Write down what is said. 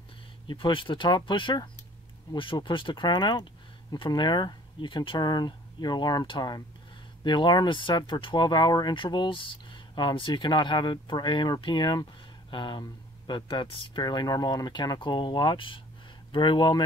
You push the top pusher, which will push the crown out, and from there you can turn your alarm time. The alarm is set for 12-hour intervals, so you cannot have it for AM or PM, but that's fairly normal on a mechanical watch. Very well made.